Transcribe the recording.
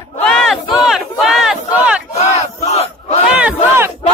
Позор! Позор! Позор! Позор!